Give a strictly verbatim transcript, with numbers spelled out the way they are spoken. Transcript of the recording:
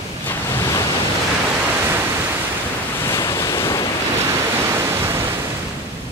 (no speech)